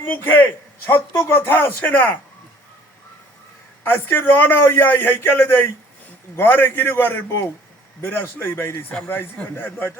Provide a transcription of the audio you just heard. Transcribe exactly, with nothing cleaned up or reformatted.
মুখে সত্য কথা আসে না। আজকে রওনা হইয়া হেইকালে দেই ঘরে গিরে ঘরের বউ বেরাসলেই বাইরেছে। আমরা আইছি কয়টায়? নয়টা।